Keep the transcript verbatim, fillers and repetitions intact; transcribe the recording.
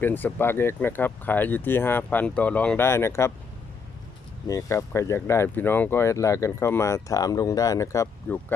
เป็น Spark X นะครับ ขายอยู่ที่ ห้าพัน ต่อรองได้นะครับ นี่ครับใครอยากได้พี่น้องก็ add ไลน์กันเข้ามาถามลงได้นะครับ อยู่ใกล้